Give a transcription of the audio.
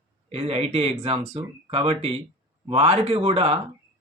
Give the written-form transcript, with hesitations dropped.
ఇది IT exams. కాబట్టి వారికి కూడా.